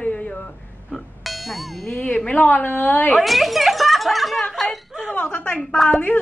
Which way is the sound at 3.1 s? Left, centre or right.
Centre.